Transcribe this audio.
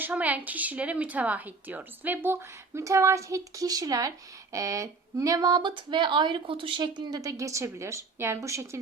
Yaşamayan kişilere mütevahhid diyoruz. Ve bu mütevahhid kişiler nevabıt ve ayrı kotu şeklinde de geçebilir. Yani bu şekilde.